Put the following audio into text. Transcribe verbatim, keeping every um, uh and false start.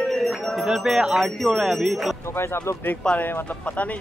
इधर पे आरती हो रहा है अभी। तो, तो गाइस आप लोग देख पा रहे हैं, मतलब पता नहीं।